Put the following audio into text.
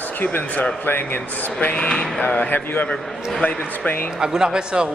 Cubans are playing in Spain. Have you ever played in Spain? ¿Algunas veces has